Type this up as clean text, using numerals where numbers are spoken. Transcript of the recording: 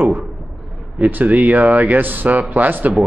Into the, I guess, plasterboard.